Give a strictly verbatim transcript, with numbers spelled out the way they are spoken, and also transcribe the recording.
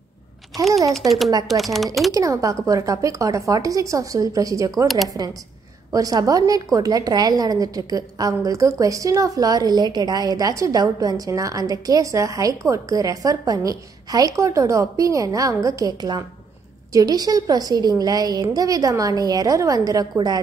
Hello guys, welcome back to our channel. இன்றைக்கி நம்ம பார்க்க போகிற topic Order forty six of Civil Procedure Code reference. ஒரு subordinate கோர்ட்டில் ட்ரையல் நடந்துட்டுருக்கு. அவங்களுக்கு question of law ரிலேட்டடாக ஏதாச்சும் டவுட் வந்துச்சுன்னா அந்த கேஸை ஹைகோர்ட்க்கு ரெஃபர் பண்ணி ஹைகோர்ட்டோட ஒப்பீனியனை அவங்க கேட்கலாம். ஜுடிஷியல் ப்ரொசீடிங்கில் எந்த விதமான எரர் வந்துடக்கூடாது.